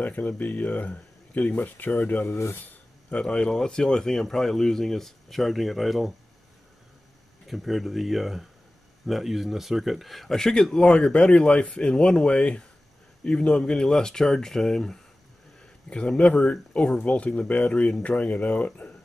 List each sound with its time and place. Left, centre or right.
0.0 s speech: left
2.3 s speech: left
2.6 s a sound: left
3.2 s speech: centre
7.4 s speech: centre; by 18.9 s left